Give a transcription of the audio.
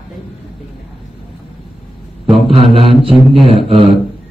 ได้อีกกี่ปีคะ 2,000 ล้านชิ้นเนี่ย